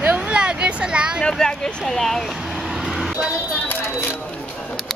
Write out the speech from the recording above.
No vloggers allowed. No vloggers allowed.